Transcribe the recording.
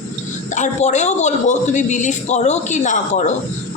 তারপরেও বলবো, তুমি বিলিভ করো কি না করো।